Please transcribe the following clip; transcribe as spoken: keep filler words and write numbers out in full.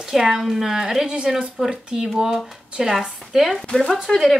che è un reggiseno sportivo celeste. Ve lo faccio vedere.